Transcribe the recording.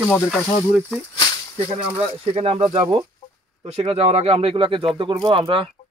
মদের কারখানা ধরেছি, সেখানে আমরা যাব। তো সেখানে যাওয়ার আগে আমরা এগুলাকে জব্দ করব। আমরা।